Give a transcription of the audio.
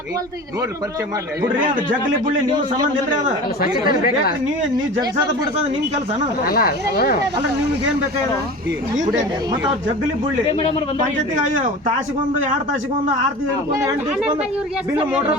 ನೋಡ್ರಿ, ಪರಿಚಯ ಮಾಡ್ರಿ. ಬಿಡ್ರಿ, ಅದು ಜಗ್ಲಿ ಬುಳ್ಳಿ ನಿಮ್ಮ ಸಂಬಂಧ ಇಲ್ರಿ ಅದ. ಸ್ವಚ್ಛತೆ ಬೇಕಲ್ಲ. ನೀವ್ ಜಗ್ಸದ ಬಿಡ್ಸದ ನಿಮ್ ಕೆಲಸ. ಅಲ್ಲ, ನಿಮ್ಗೆ ಏನ್ ಬೇಕಾಗ್ಯದ? ಮತ್ತ ಅವ್ರ ಜಗ್ಲಿ ಬುಳ್ಳಿ ಪಂಚಾಯತಿಗೆ ಅಯ್ಯೋ ತಾಸಿಗೊಂದು, 2 ತಾಸಿಗೊಂದು, 6 ದಿನಕ್ಕೊಂದು, 8 ದಿವಸಕ್ಕೊಂದು ಬಿಲ್ ಮೋಟರ್.